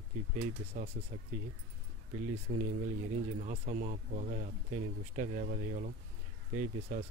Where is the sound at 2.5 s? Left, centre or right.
Right.